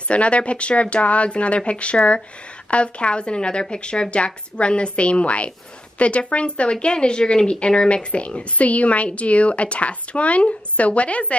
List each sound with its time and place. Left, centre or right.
0.1 s a woman's voice: left